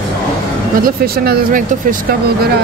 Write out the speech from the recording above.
मतलब fish and others में एक तो फिश का बर्गर।